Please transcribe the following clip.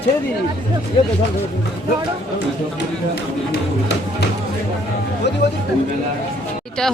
এটা।